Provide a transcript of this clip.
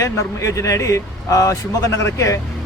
ಯೋಜನೆಯಡಿ ಶಿವಮೊಗ್ಗ ನಗರಕ್ಕೆ.